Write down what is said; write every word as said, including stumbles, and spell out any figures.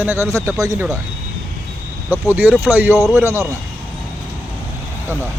അതിനേക്കാളും സെറ്റപ്പ് ആക്കിയിട്ടുണ്ട് ഇവിടെ. ഇവിടെ പുതിയൊരു ഫ്ലൈ ഓവർ വരാന്ന് പറഞ്ഞ കണ്ടോ?